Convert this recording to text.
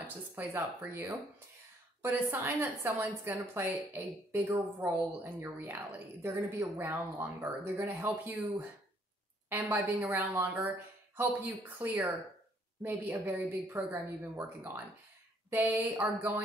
This plays out for you. But a sign that someone's going to play a bigger role in your reality. They're going to be around longer. They're going to help you, and by being around longer, help you clear maybe a very big program you've been working on. They are going